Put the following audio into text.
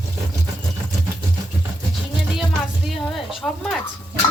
ঝিঙে দিয়ে মাছ দিয়ে হবে? সব মাছ?